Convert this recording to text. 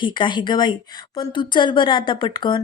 ठीक आहे ग बाई, पण तू चल बरं आता पटकन.